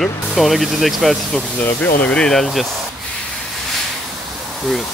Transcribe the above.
Sonra gideceğiz, ekspertize sokacağız arabayı. Ona göre ilerleyeceğiz. Buyurun.